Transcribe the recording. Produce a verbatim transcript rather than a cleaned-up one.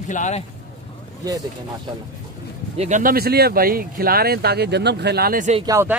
खिला रहे हैं, ये देखें माशाल्लाह। ये गंदम इसलिए भाई खिला रहे हैं ताकि गंदम खिलाने से क्या होता है।